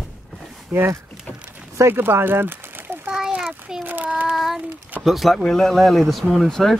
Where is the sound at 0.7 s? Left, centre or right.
Right.